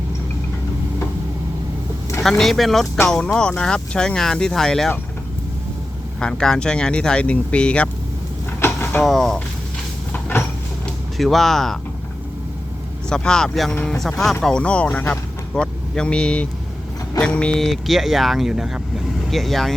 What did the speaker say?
คันนี้เป็นรถเก่านอกนะครับ ใช้งานที่ไทยแล้ว ผ่านการใช้งานที่ไทย 1 ปีครับ ก็ ถือว่า สภาพยังสภาพเก่านอกนะครับ รถยังมีเกียร์ยางอยู่นะครับเนี่ยเกียร์ยาง